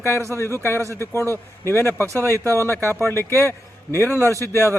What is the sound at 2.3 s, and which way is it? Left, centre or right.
A man's voice, left.